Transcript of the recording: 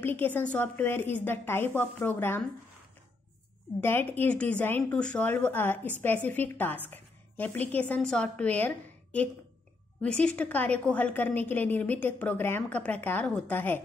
Application software is the type of program that is design to solve a specific task. Application software एक विशिष्ट कार्य को हल करने के लिए निर्मित एक प्रोग्राम का प्रकार होता है।